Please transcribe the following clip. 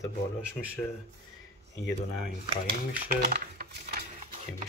بالاش می‌شه، این یه دونه هم این پایین می‌شه که.